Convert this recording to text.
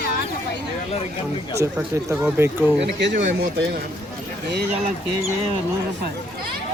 ಒಂದು ಚಪಾತಿ ತಗೋಬೇಕು. KG 35. KG ಅಲ್ಲ, ಕೆಜಿ 100 ರೂಪಾಯಿ.